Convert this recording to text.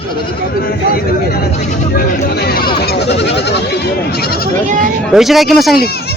याची काय किंमत सांगली?